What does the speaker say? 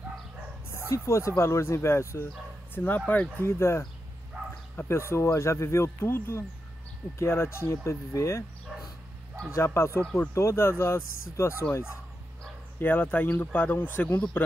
Se fosse valores inversos, se na partida a pessoa já viveu tudo o que ela tinha para viver, já passou por todas as situações e ela está indo para um segundo plano.